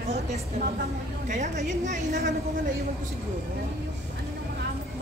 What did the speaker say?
Oo, test na lang. Mabango yun. Kaya nga, yun nga, inahanap ko nga, naiwan ko siguro. Ganun yung ano ng mga amo ko.